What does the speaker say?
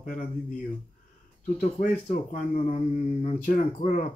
Opera di Dio. Tutto questo quando non c'era ancora la